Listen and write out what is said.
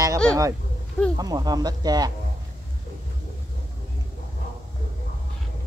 Các bạn ơi, có mùi thơm đất cha.